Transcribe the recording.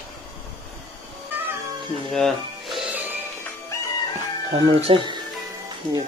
र हाम्रो चाहिँ यो।